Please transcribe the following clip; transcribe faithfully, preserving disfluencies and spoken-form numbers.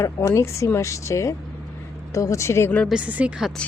অনেক সিম আসছে, তো হচ্ছে রেগুলার বেসিসেই খাচ্ছি।